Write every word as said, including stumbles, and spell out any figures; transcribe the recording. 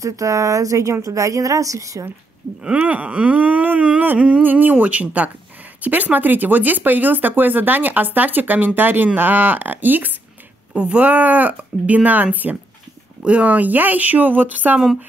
Это зайдем туда один раз, и все. Ну, ну, ну, не, не очень так. Теперь смотрите, вот здесь появилось такое задание: оставьте комментарий на X в Binance. Э, я еще вот в самом.